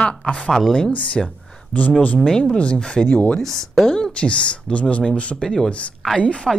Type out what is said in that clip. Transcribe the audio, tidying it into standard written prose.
A falência dos meus membros inferiores antes dos meus membros superiores. Aí faria